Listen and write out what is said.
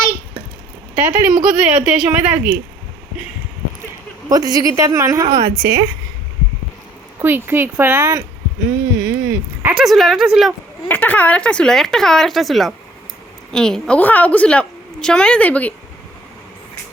তাড়াতাড়ি মুখো দে, সময় তার কি প্রতিযোগিতাত মানহাও আছে। Quick quick Farhan. একটা চুলাও, একটা চুলাও, একটা খাওয়ার একটা চুলাও, একটা খাওয়ার একটা চুলাও। ওগু খাও, ওগু চুলাও, সময় না যাইব কি।